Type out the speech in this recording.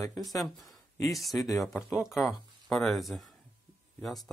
Sveiki visiem! Īss video par to, kā pareizi jāstāda.